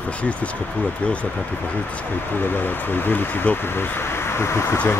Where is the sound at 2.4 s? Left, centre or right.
Left.